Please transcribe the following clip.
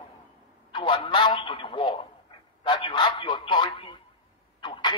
To announce to the world that you have the authority to kill.